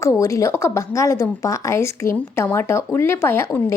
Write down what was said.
ఒక ఊరిలో ఒక బంగాళదుంప, ఐస్ క్రీమ్, టమాటా, ఉల్లిపాయ ఉండే.